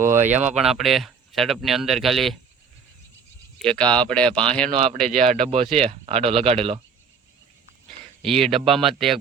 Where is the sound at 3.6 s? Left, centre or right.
Centre.